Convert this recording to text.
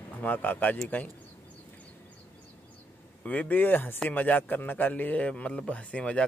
हमारा काका जी कहीं, वे भी हंसी मजाक करने का लिए, मतलब हंसी मजाक।